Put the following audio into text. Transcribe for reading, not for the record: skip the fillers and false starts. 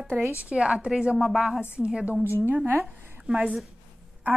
3, que a 3 é uma barra assim redondinha, né? Mas a